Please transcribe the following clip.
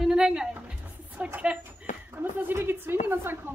In den Hänger rein. Das ist okay. Da muss man sich wirklich zwingen und sagen, komm.